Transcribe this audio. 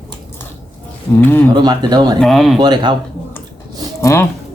আরো মারতে দাও মারে, পরে খাও। হুম।